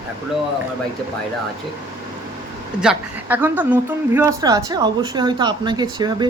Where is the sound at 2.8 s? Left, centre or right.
Centre.